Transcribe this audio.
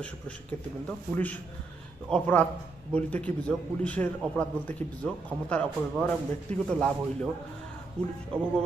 সুপ্রিয় শিক্ষার্থীবৃন্দ, পুলিশ অপরাধ বলিতে কি বুঝো, পুলিশের অপরাধ বলতে কি বুঝো, ক্ষমতার অপব্যবহার এবং ব্যক্তিগত লাভ হইলেও পুলিশ।